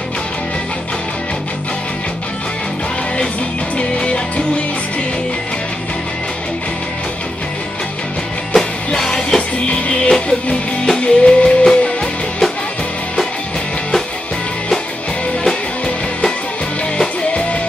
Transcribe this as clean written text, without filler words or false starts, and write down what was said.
Pas hésiter à tout risquer. La destinée peut m'oublier.